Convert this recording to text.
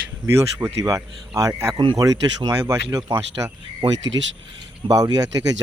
বৃহস্পতিবার, আর এখন ঘড়িতে সময় বাজলো 5:35। বাউরিয়া থেকে।